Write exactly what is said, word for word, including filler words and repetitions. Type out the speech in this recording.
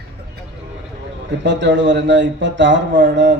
ಇಪ್ಪತ್ತೇಳುವರೆನ ಇಪ್ಪತ್ತಾರು ಮಾಡೋಣ.